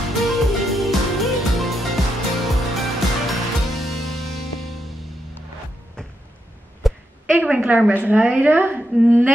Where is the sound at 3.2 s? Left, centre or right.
Centre.